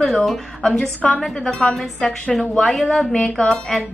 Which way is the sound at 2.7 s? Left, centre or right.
Centre.